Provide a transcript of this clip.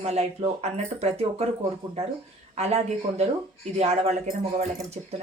మా లైఫ్లో అన్నట్టు ప్రతి ఒక్కరు కోరుకుంటారు. అలాగే కొందరు, ఇది ఆడవాళ్ళకైనా మగవాళ్ళకైనా చెప్తున్నారు.